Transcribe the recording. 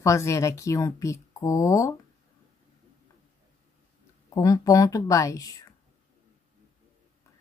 Fazer aqui um picô com um ponto baixo.